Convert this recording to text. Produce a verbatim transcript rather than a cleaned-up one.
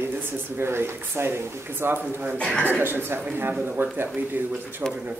This is very exciting because oftentimes the discussions that we have and the work that we do with the children and